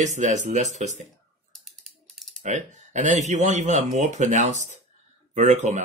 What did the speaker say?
There's less twisting, right? And then if you want even a more pronounced vertical